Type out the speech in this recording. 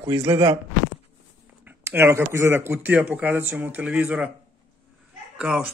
Kako izgleda. Evo kako izgleda kutija, pokazat ćemo televizora. Kao što